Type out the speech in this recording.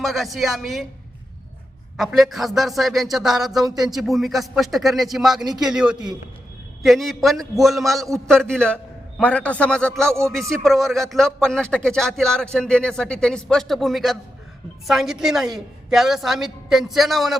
मगाशी आम्ही आपले खासदार साहेब यांच्या दारात जाऊन त्यांची भूमिका स्पष्ट करण्याची मागणी केली होती. त्यांनी पण गोलमाल उत्तर दिलं. मराठा समाजातला ओबीसी प्रवर्गातलं 50%च्या आतील आरक्षण देण्यासाठी त्यांनी स्पष्ट भूमिका सांगितली नाही. त्यावेळेस आम्ही त्यांच्या नावानं.